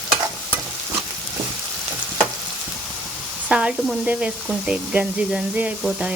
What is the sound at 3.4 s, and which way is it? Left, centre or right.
Speech, centre.